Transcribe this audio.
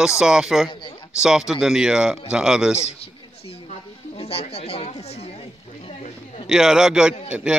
Softer than the others. Yeah, they're good. Yeah.